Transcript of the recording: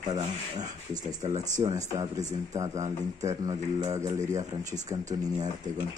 Questa installazione è stata presentata all'interno della Galleria Francesca Antonini Arte.